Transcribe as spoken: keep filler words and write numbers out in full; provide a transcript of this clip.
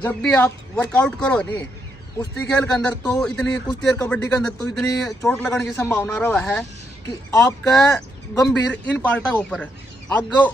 जब भी आप वर्कआउट करो नहीं कुश्ती खेल के अंदर, तो इतनी कुश्ती और कबड्डी के अंदर तो इतनी चोट लगने की संभावना रहा है कि आपका गंभीर इन पार्टा के ऊपर आगे।